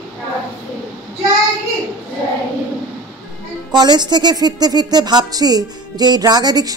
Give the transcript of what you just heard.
Jai Hind. College থেকে ফিরতে ফিরতে ভাবছি যে এই ড্রাগ।